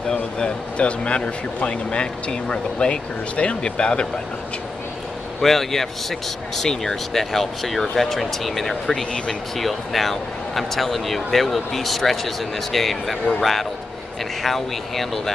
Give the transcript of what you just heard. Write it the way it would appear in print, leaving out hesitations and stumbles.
Though that doesn't matter if you're playing a MAC team or the Lakers, they don't get bothered by much. Well, you have 6 seniors that help, so you're a veteran team, and they're pretty even keeled now. I'm telling you, there will be stretches in this game that we're rattled, and how we handle that.